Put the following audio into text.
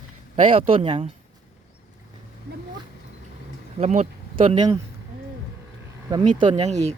ได้เอาต้นหยัง ละมุด ละมุดต้นหนึง เออ แล้วมีต้นหยังอีก